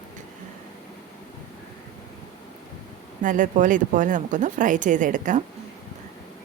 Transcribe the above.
നല്ലപോലെ ഇതുപോലെ നമുക്കൊന്ന് ഫ്രൈ ചെയ്തെടുക്കാം.